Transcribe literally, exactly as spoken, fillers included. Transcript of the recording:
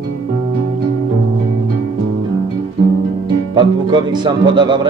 Pan pułkownik sam poda wam.